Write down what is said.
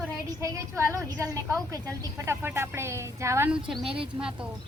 Ready થઈ ગઈ છું. હાલો, હિરલને કહું કે જલ્દી ફટાફટ આપણે જવાનું છે મેરેજમાં તો.